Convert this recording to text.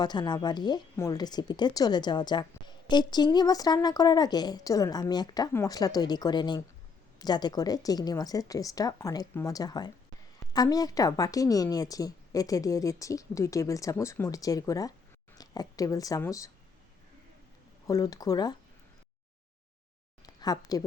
কথা না বাড়িয়ে মূল রেসিপিতে চলে যাওয়া যাক। এই চিংড়ি মাছ রান্না করার আগে চলুন আমি একটা মশলা তৈরি করে নিই, যাতে করে চিংড়ি মাছের টেস্টটা অনেক মজা হয়। আমি একটা বাটি নিয়ে নিয়েছি, এতে দিয়ে দিচ্ছি 2 টেবিল চামচ মরিচের গুঁড়া, 1 টেবিল চামচ হলুদ গুঁড়া, হাফ টেবিল।